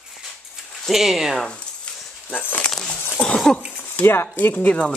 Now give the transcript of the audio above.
Damn. Yeah, you can get it on the